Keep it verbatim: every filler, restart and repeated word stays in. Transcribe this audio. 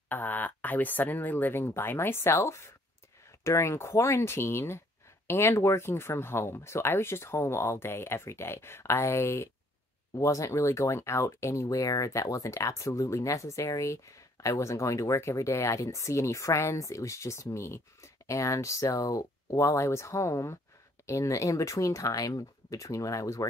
uh, I was suddenly living by myself during quarantine and working from home. So I was just home all day, every day. I wasn't really going out anywhere that wasn't absolutely necessary. I wasn't going to work every day. I didn't see any friends. It was just me. And so while I was home, in the in-between time, between when I was working